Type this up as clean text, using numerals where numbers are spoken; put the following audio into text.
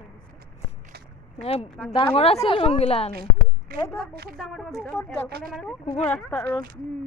ডাঙৰ আছিল ৰুমগিলা আনি। বহুত ডাঙৰ ডাঙৰ ভিতৰত অকলে মানে। কুকুৰ ৰাস্তা।